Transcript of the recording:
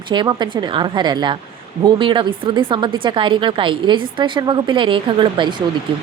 ക്ഷേമ പെൻഷന് അർഹരല്ല. ഭൂമിയുടെ വിസ്തൃതി സംബന്ധിച്ച കാര്യങ്ങൾക്കായി രജിസ്ട്രേഷൻ വകുപ്പിലെ രേഖകളും പരിശോധിക്കും.